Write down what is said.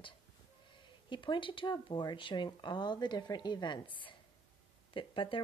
He pointed to a board showing all the different events, but there